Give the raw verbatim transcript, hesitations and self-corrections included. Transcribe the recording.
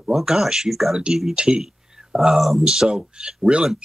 Well, gosh, you've got a D V T. Um, so real